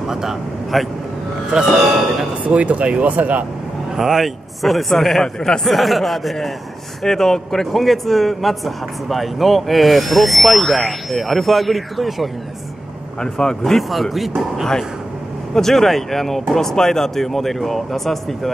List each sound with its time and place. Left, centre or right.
0.1 s a man's voice: centre
0.7 s a man's voice: centre
2.4 s speech: right
3.9 s a man's voice: centre
7.0 s a man's voice: centre
13.2 s speech: centre
13.7 s a man's voice: centre